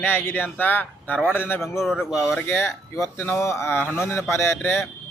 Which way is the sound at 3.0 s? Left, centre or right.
Left.